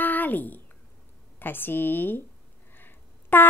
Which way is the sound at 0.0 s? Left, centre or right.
Left.